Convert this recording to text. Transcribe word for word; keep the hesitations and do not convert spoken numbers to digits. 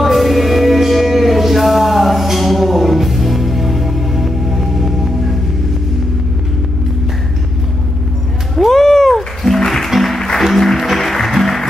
Eu já sou. Uh!